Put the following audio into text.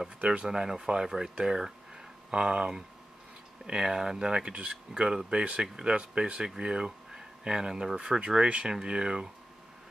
There's the 905 right there. And then I could just go to the basic, that's basic view, and in the refrigeration view,